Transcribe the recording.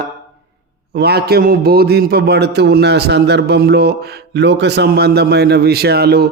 వాక్యము బోధింపబడుతూ ఉన్న సందర్భంలో లోక సంబంధమైన విషయాలు.